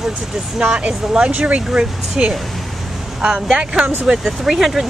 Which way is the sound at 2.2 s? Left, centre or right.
Centre.